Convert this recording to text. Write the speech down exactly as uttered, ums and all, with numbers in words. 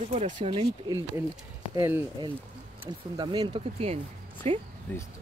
Decoración, el, el, el, el, el fundamento que tiene, ¿sí? Listo.